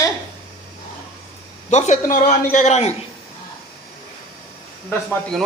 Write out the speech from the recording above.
தோசை எத்தனை வரும் அன்னி கேட்குறாங்க. ட்ரெஸ் மாற்றிக்கணும்.